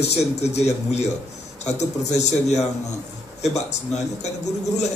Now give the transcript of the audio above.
Kerja yang mulia, satu profession yang hebat sebenarnya, kerana guru-guru lah.